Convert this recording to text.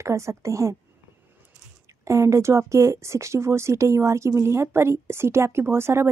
कर सकते हैं। एंड जो आपके 64 सीटें यूआर की मिली हैं, पर सीटें आपकी बहुत सारा।